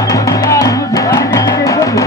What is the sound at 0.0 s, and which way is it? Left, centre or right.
Music, left.